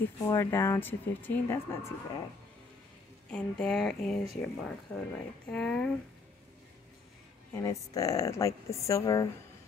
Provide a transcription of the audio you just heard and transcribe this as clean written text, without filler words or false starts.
64 down to 15. That's not too bad. And there is your barcode right there. And it's the silver.